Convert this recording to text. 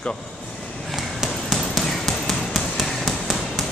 Go.